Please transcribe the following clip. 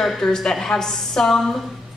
Characters that have some